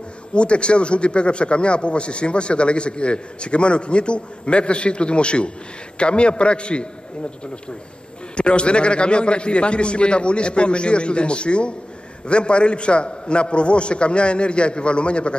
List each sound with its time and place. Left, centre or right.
0.3 s a man's voice: left
8.4 s a man's voice: left